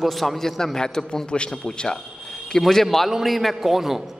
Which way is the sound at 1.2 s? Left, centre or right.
Left.